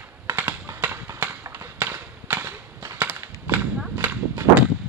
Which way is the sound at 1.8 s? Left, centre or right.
Right.